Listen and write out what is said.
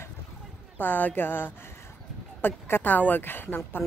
Pagkatawag ng Panginoon.